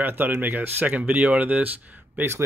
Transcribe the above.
I thought I'd make a second video out of this. Basically,